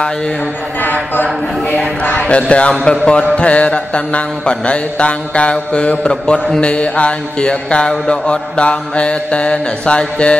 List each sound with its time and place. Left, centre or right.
1.1 s mantra: left